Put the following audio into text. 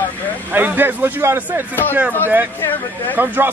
Hey, Dex, what you got to say to the camera, Dex? Come drop.